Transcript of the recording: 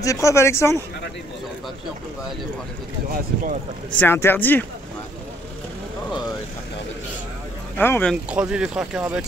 Épreuves, Alexandre? Sur le papier, on peut pas aller voir les épreuves. C'est interdit. Ouais. Oh, les frères Carabati. Ah, on vient de croiser les frères Carabati.